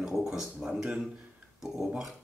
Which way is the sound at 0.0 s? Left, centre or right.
Centre.